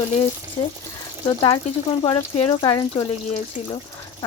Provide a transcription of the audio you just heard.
চলে এসছে। তো তার কিছুক্ষণ পরে ফেরও কারেন্ট চলে গিয়েছিল।